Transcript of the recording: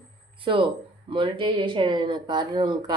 So మొనిటైజేషన్ అయిన కారణం.